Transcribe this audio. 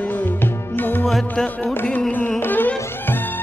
මුවට උඩින්.